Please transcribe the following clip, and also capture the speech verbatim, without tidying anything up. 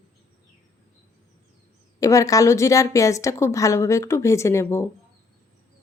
এবার কালো জিরা আর পেঁয়াজটা খুব ভালোভাবে একটু ভেজে নেব।